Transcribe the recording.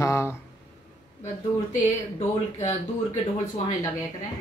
हाँ। बस दूर के ढोल सुहाने लगे करें।